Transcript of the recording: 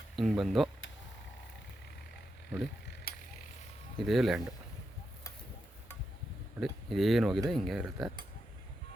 ಹಿಂಗೆ ಬಂದು ನೋಡಿ, ಇದೇ ಲ್ಯಾಂಡು ನೋಡಿ, ಇದೇನು ಹೋಗಿದೆ ಹಿಂಗೆ ಇರುತ್ತೆ.